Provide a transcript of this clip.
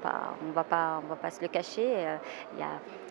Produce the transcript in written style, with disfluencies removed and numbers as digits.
On va pas se le cacher. Il y a